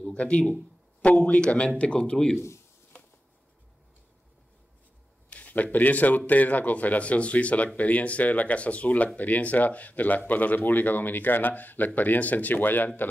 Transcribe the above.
Educativo, públicamente construido. La experiencia de ustedes en la Confederación Suiza, la experiencia de la Casa Azul, la experiencia de la Escuela República Dominicana, la experiencia en Chiguayante, la